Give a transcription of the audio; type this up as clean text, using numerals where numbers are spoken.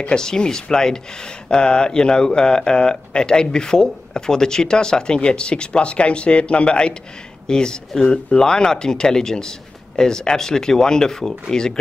Cassiem, he's played, at 8 before for the Cheetahs. I think he had 6+ games there at number 8. His line-out intelligence is absolutely wonderful. He's a